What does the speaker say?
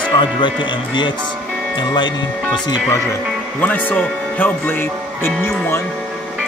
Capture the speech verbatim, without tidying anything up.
Art director and V X and lighting for C D Projekt Red. When I saw Hellblade, the new one.